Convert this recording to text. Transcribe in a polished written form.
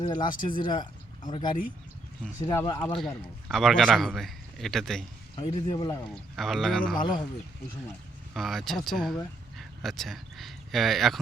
লাস্টে যেটা আমরা গাড়ি সেটা আবার আবার গাড়বো। আবার গাড়া হবে এটাতেই। হ্যাঁ, এটা দিয়ে আবার লাগাবো। এটা আবার লাগানো ভালো হবে ওই সময়। আচ্ছা। খরচ কম হবে। আচ্ছা, এখন।